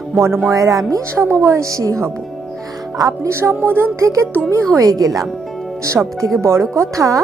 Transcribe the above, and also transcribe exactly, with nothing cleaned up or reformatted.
মনোময়ের আমি সমবয়সী হব। আপনি সম্বোধন থেকে তুমি হয়ে গেলাম। সব থেকে বড় কথা।